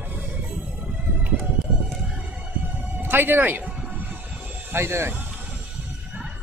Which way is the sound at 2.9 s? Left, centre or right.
Right.